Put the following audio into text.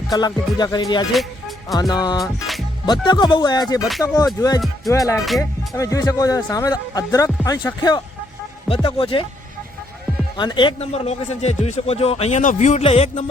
કલાકથી પૂજા કરી રહ્યા છે અને બતકો બહુ આવ્યા છે. બતકો જોયા જોયા લાયક છે. તમે જોઈ શકો છો, સામે તો અદરક અસંખ્ય બતકો છે અને એક નંબર લોકેશન છે. જોઈ શકો છો અહીંયાનો વ્યૂ એટલે એક નંબર.